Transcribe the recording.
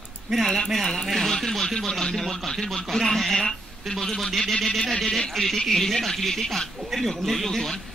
ไม่ทันละไม่ทันละไม่ทัน ขึ้นบนขึ้นบนขึ้นบนก่อนขึ้นบนก่อนขึ้นบนก่อน กูทำไม่ทันละ ขึ้นบนขึ้นบนเดฟเดฟเดฟเดฟเดฟเดฟกิริซิกิริซิก่อนกิริซิก่อน ผมเดฟอยู่ผม สวนอยู่สวน